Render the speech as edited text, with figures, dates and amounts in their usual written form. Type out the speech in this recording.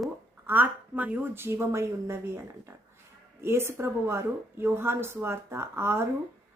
ఆత్మయు జీవమై ఉన్నవి అని అంటారు. యేసుప్రభు వారు యోహాను సువార్త 6.